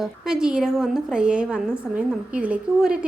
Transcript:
ആ ജീരകം ഒന്ന് ഫ്രൈ ആയി വന്ന സമയം നമുക്ക് ഇതിലേക്ക് 1